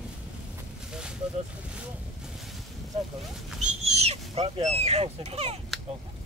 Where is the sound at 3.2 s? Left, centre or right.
Centre.